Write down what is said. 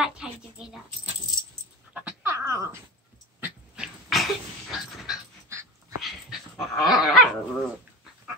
Time to get up.